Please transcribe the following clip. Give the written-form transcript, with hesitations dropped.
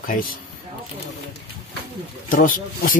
Guys. Terus mesin.